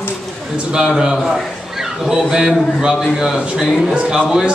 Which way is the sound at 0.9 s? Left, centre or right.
Centre.